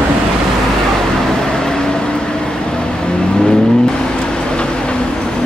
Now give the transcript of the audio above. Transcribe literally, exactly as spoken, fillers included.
(no speech)